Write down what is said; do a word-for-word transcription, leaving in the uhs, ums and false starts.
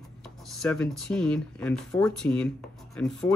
seventeen and fourteen and forty.